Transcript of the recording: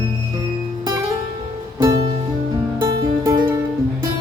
(no speech)